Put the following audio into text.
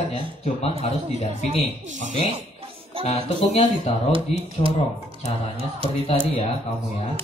Ya, cuma harus didampingi. Oke. Nah, tepungnya ditaruh di corong. Caranya seperti tadi ya, kamu ya.